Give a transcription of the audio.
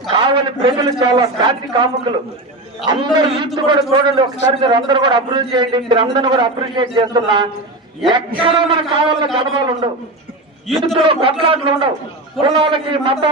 కావలి ప్రజలు చాలా శాంతి కాముకులు. అందరూ యూత్ కూడా చూడండి ఒకసారి, మీరు అందరూ కూడా అభివృద్ధి చేయండి. మీరు అందరూ కూడా అప్రిషియేట్ చేస్తున్నా. ఎక్కడ మన కావాల గడపాలు ఉండవు, యూత్లో కొట్లాట్లు ఉండవు, కులాలకి మతాలకి.